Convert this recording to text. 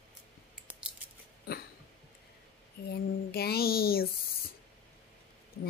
Ayan guys.